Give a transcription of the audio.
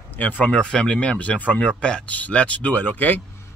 And from your family members and from your pets. Let's do it, okay?